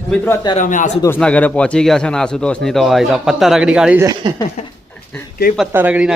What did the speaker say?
મિત્રો, અત્યારે અમે આશુતોષના ઘરે પહોંચી ગયા છે અને આશુતોષની તો ભાઈ સાહેબ પત્તા રગડી કાઢી છે. કેવી પત્તા રગડી?